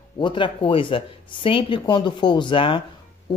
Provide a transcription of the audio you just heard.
Outra coisa, sempre quando for usar,